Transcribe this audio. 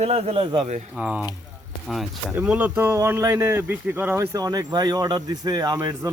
জেলায় জেলায় যাবে। ও আচ্ছা। মূলত অনলাইনে বিক্রি করা হয়েছে, অনেক ভাই অর্ডার দিছে আমের জন্য।